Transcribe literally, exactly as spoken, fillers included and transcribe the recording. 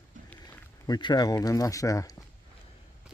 We travelled, and thus our